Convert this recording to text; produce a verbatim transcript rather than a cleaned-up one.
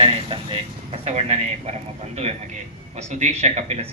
ತಂದೆ ಬಸವಣ್ಣನೇ ಪರಮ ಬಂಧುವೆ ಮಗೆ ವಸುದೇಶ ಕಪಿಲ.